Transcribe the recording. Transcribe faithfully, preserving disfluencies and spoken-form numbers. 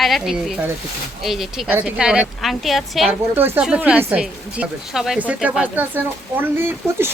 Tiara টিকলি। এই যে ঠিক আছে, টায়রা আংটি আছে, তারপরে তো হচ্ছে আপনার ফ্রি চূড় আছে, সাইজ। জি, সবাই পড়তে এই সেটটা পারবে। পাচ্ছেন অনলি পঁচিশ।